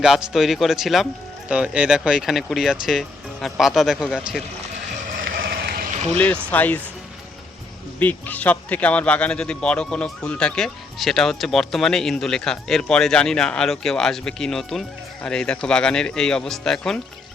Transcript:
গাছ তৈরি করেছিলাম। তো এই দেখো এখানে কুড়ি আছে, আর পাতা দেখো গাছের, ফুলের সাইজ বিগ। সব থেকে আমার বাগানে যদি বড় কোনো ফুল থাকে সেটা হচ্ছে বর্তমানে ইন্দুলেখা। এরপরে জানি না আরও কেউ আসবে কি নতুন। আর এই দেখো বাগানের এই অবস্থা এখন।